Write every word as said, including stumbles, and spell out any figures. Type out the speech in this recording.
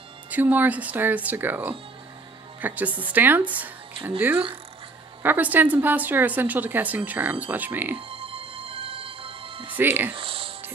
Two more stars to go. Practice the stance. Can do. Proper stance and posture are essential to casting charms. Watch me. I see.